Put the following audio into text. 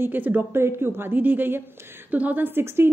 तरीके से डॉक्टरेट की उपाधि दी गई है। 2016।